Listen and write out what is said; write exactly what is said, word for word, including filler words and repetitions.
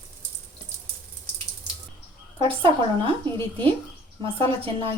Cuts ತಗೊಳ್ಳೋಣ ಈ ರೀತಿ ಮಸಾಲ ಚೆನ್ನಾಗಿ.